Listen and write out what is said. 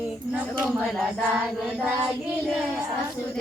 नको मला दाग दागिने असू.